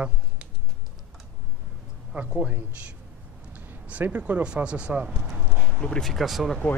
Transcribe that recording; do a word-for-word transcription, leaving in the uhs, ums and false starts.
A corrente. Sempre quando eu faço essa lubrificação da corrente,